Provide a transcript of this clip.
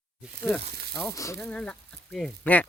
เออ เอาไปทางนั้นล่ะ เนี่ย